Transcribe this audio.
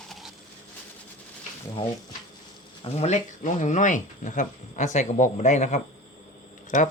เดี๋ยวเฮาเอามันเล็กลงแหมหน้อยนะครับ ใส่กระบอกบ่ได้นะครับ ครับ